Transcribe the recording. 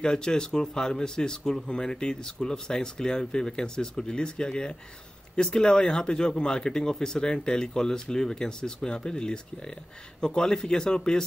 Agriculture, school pharmacy, school of humanities, school of science के लिए यहाँ पे वैकेंसीज को रिलीज किया गया है। इसके अलावा यहाँ पे जो आपको marketing officer and telecallers के लिए वैकेंसीज को यहाँ पे रिलीज किया गया है। तो क्वालिफिकेशन और पे।